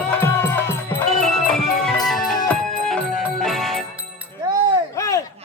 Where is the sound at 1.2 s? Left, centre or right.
Centre.